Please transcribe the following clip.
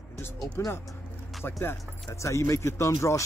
And just open up. It's like that. That's how you make your thumb draw.